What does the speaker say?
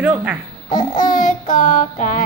ลูกอ่ะ เออเอยกอไก่